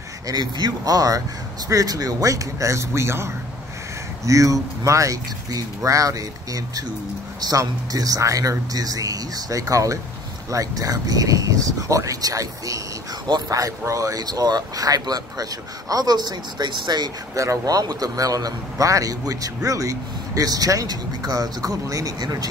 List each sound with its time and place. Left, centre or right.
0.3 s a man's voice: right
4.3 s a man's voice: right
17.4 s a man's voice: right